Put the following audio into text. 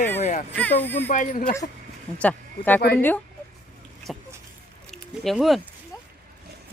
भैया, कुठं उगून पाहिजे तुला? चा काय करून देऊ? चा यंगून.